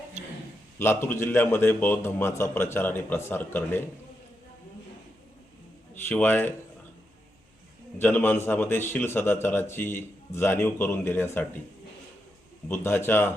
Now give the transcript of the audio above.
लातूर जिल्ह्यामध्ये बौद्ध धम्माचा प्रचार आणि प्रसार करणे, शिवाय जनमानसामध्ये शील सदाचाराची जाणीव करून देण्यासाठी बुद्धाच्या.